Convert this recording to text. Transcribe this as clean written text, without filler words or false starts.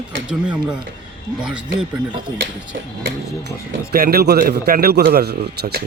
তার জন্যই আমরা বাঁশ দিয়ে প্যান্ডেলটা তৈরি করেছি। প্যান্ডেল কোথাকার থাকছে?